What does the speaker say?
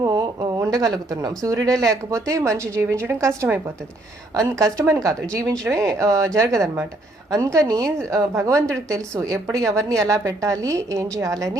ఉండగలుగుతున్నాం. సూర్యుడే లేకపోతే మనిషి జీవించడం కష్టమైపోతుంది. కష్టమని కాదు, జీవించడమే జరగదనమాట. అందుకని భగవంతుడికి తెలుసు ఎప్పుడు ఎవరిని ఎలా పెట్టాలి, ఏం చేయాలని.